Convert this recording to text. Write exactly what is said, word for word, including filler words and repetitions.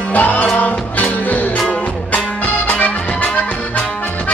Estaban jilguero.